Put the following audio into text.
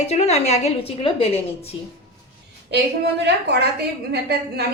চলুন আমি আগে লুচিগুলো বেলে নিচ্ছি। এই দেখুন বন্ধুরা, কড়াতে একটা আমি